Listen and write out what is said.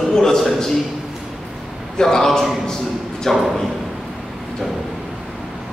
物的沉积要达到均匀是比较容易的，比较容易。